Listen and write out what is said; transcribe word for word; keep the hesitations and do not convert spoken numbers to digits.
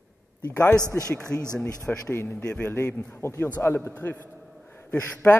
Die geistliche Krise nicht verstehen, in der wir leben und die uns alle betrifft. Wir sperren